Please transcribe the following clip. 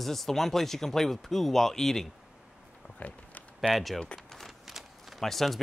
It's the one place you can play with poo while eating. Okay, bad joke. My son's